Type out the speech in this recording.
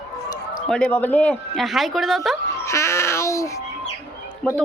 ওরে বাবালে, হাই করে দাও তো। হাই। বল।